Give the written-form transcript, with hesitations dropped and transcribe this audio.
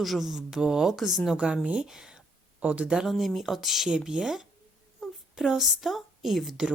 W bok z nogami oddalonymi od siebie, prosto i w drugą.